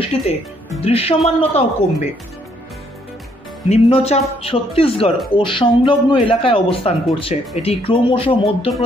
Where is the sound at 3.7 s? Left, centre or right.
Left.